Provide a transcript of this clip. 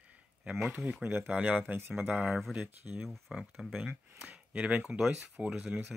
É muito rico em detalhe, ela tá em cima da árvore aqui, o Funko também. E ele vem com dois furos ali, não sei.